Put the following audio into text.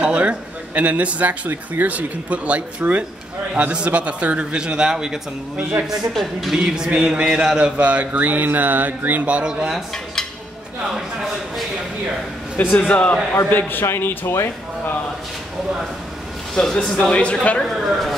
Color, and then this is actually clear, so you can put light through it. This is about the third revision of that. We get some leaves being made out of green bottle glass. This is our big shiny toy. So this is the laser cutter.